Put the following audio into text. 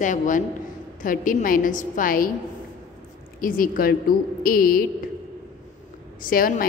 7, 13 minus 5 is equal to 8, 7.